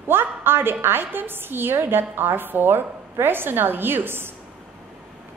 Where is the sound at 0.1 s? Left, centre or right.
Right.